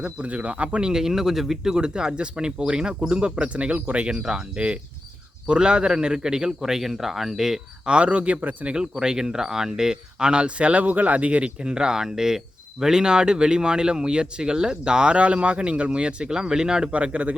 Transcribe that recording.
புரிஞ்சுக்கிடும். அப்போ நீங்கள் இன்னும் கொஞ்சம் விட்டு கொடுத்து அட்ஜஸ்ட் பண்ணி போகிறீங்கன்னா குடும்ப பிரச்சனைகள் குறைகின்ற ஆண்டு, பொருளாதார நெருக்கடிகள் குறைகின்ற ஆண்டு, ஆரோக்கிய பிரச்சனைகள் குறைகின்ற ஆண்டு, ஆனால் செலவுகள் அதிகரிக்கின்ற ஆண்டு. வெளிநாடு வெளிமாநில முயற்சிகளில் தாராளமாக நீங்கள் முயற்சிக்கலாம். வெளிநாடு பறக்கிறதுக்கு.